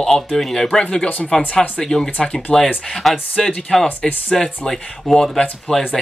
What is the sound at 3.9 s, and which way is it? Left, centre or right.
Speech, left.